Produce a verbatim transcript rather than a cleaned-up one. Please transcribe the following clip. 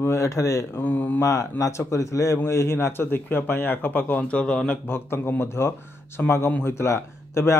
ଏଠାରେ ମା ନାଚ କରିଥିଲେ ଏବଂ ଏହି ନାଚ ଦେଖିବା ପାଇଁ ଆଖପାଖ ଅଞ୍ଚଳର ଅନେକ ଭକ୍ତଙ୍କ ମଧ୍ୟ ସମାଗମ ହୋଇଥିଲା। ତେବେ।